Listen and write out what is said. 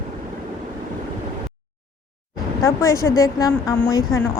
তারপর এসে দেখলাম আম্মু এখানে।